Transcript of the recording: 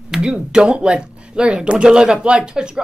You don't let, don't you let the flag touch the ground.